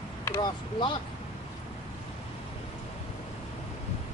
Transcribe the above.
Cross block.